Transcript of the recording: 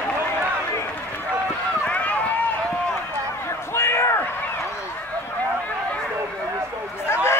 You're clear!